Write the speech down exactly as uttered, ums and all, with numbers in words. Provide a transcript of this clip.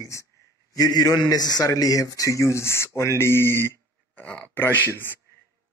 You, you don't necessarily have to use only, uh, brushes.